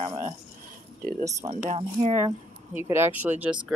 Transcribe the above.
I'm going to do this one down here. You could actually just